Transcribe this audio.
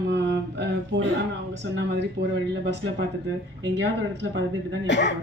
போகிற, ஆனால் அவங்க சொன்ன மாதிரி போகிற வழியில் பஸ்ஸில் பார்த்தது, எங்கேயாவது ஒரு இடத்துல பார்த்தது, இப்படி தான் ஞாபகம்.